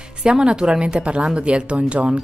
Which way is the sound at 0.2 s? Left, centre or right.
Right.